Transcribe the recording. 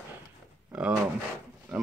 I'm